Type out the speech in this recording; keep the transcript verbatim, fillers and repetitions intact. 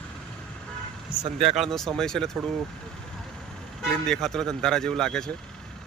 સંધ્યાકાળનો સમય છે એટલે થોડું ક્લીન દેખાતું નથી, અંધારા જેવું લાગે છે.